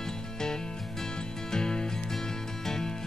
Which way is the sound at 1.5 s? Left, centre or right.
Left.